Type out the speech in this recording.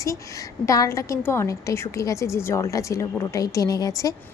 ডালটা কিন্তু অনেকটাই শুকিয়ে গেছে, যে জলটা ছিল পুরোটাই টেনে গেছে।